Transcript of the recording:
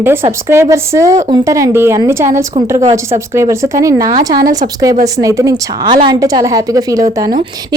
అంటే సబ్స్క్రైబర్స్ ఉంటారండి, అన్ని ఛానల్స్కి ఉంటారు కావచ్చు సబ్స్క్రైబర్స్, కానీ నా ఛానల్ సబ్స్క్రైబర్స్ని అయితే నేను చాలా అంటే చాలా హ్యాపీగా ఫీల్ అవుతాను.